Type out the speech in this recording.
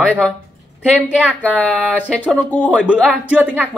Nói thôi. Thêm cái acc Setsunoku hồi bữa chưa tính acc.